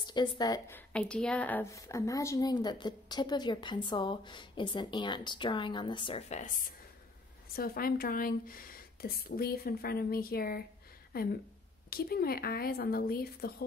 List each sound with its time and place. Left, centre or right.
0.0 s a woman's voice: centre; by 13.7 s left